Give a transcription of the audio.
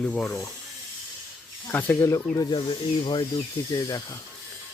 বড়, কাছে গেলে উড়ে যাবে এই ভয় দূর থেকেই দেখা।